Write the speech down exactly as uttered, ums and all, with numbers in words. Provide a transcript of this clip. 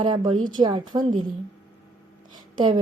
बळीची आठवण दिली. त्या.